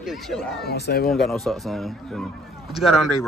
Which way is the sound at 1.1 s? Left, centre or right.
Centre.